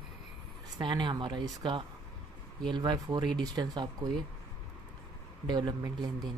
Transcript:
Span है हमारा, इसका L/4 ही डिस्टेंस आपको ये डेवलपमेंट लेंथ देनी।